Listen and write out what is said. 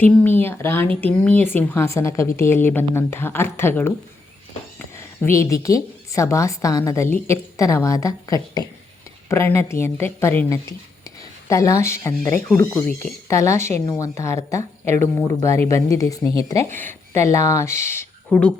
ರಾಣಿ ತಿಮ್ಮಿಯ ಸಿಂಹಾಸನ ಕವಿತೆಯಲ್ಲಿ ಬಂದಂತಹ ಅರ್ಥಗಳು: ವೇದಿಕೆ, ಸಭಾಸ್ಥಾನದಲ್ಲಿ ಎತ್ತರವಾದ ಕಟ್ಟೆ. ಪ್ರಣತಿ ಅಂದರೆ ಪರಿಣತಿ. ತಲಾಶ್ ಅಂದರೆ ಹುಡುಕುವಿಕೆ. ತಲಾಶ್ ಎನ್ನುವಂತಹ ಅರ್ಥ 2-3 ಬಾರಿ ಬಂದಿದೆ ಸ್ನೇಹಿತರೆ. ತಲಾಶ್, ಹುಡುಕು.